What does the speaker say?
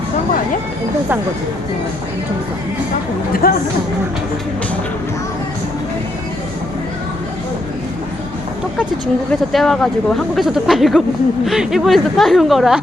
싼 거 아니야? 엄청 싼 거지. 엄청 싸. 똑같이 중국에서 떼와가지고 한국에서도 팔고 일본에서도 파는 거라.